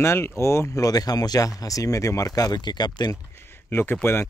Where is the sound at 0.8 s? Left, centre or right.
Left.